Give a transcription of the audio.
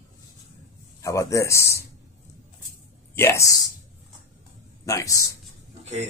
How about this? Yes. Nice. Okay.